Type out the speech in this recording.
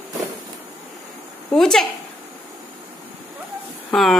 പൂച്ച. ആ.